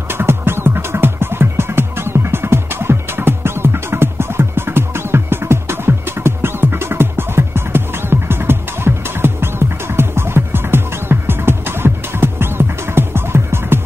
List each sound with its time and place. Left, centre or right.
0.1 s music: right